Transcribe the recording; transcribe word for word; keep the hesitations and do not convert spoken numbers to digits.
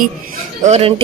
और आंटी।